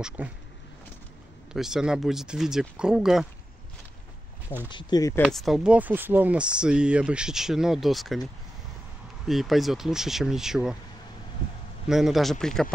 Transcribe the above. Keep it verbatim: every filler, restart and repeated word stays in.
То есть она будет в виде круга, там четыре-пять столбов условно, с, и обрешечено досками. И пойдет лучше, чем ничего. Наверное, даже прикопать.